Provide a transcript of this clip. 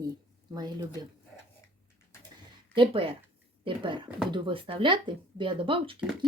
Мої любі. Тепер буду виставляти біодобавочки, які